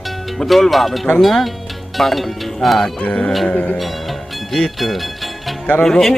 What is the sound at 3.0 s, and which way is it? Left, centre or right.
Speech, left.